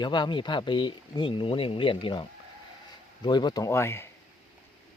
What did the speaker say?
ดี๋ยวบ่าวมีพาไปยิงหนูในโรงเรียนพี่น้อง โดยบ่ต้องอ้อย